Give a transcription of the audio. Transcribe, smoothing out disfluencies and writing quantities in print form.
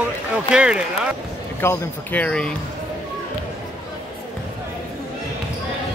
Oh, carried it. They called him for carrying.